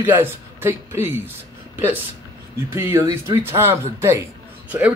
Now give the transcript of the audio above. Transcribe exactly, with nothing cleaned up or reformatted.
You guys take peas, piss. You pee at least three times a day. So every